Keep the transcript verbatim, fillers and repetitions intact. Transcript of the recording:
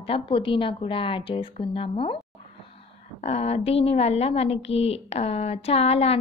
పుదీనా కూడా యాడ్ చేసుకుందాము. దీనివల్ల మనకి చాలా.